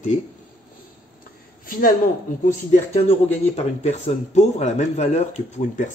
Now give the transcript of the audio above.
Finalement, on considère qu'un euro gagné par une personne pauvre a la même valeur que pour une personne.